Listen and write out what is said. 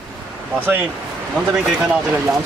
好，所以我们这边可以看到这个杨。